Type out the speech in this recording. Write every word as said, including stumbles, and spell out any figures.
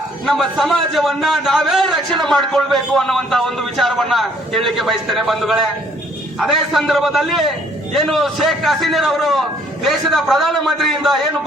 ನಮ್ಮ ಸಮಾಜವನ್ನ ನಾವೇ ರಕ್ಷಣೆ ಮಾಡ್ಕೊಳ್ಬೇಕು ಅನ್ನುವಂತ ಒಂದು ವಿಚಾರವನ್ನ ಹೇಳಲಿಕ್ಕೆ ಬಯಸ್ತೇನೆ ಬಂಧುಗಳೇ. ಅದೇ ಸಂದರ್ಭದಲ್ಲಿ ಏನು ಶೇಖ್ ಹಸೀನರವರು ದೇಶದ ಪ್ರಧಾನಮಂತ್ರಿಯಿಂದ ಏನು.